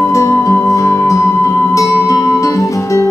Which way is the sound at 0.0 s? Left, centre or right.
Left.